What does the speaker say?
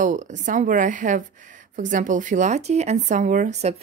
So somewhere I have, for example, Filati and somewhere